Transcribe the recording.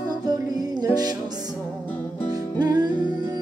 S'envole une chanson.